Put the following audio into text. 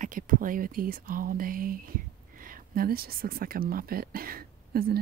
I could play with these all day. Now this just looks like a Muppet, doesn't it?